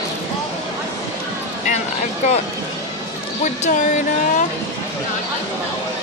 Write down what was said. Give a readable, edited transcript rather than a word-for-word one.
And I've got Wodonga.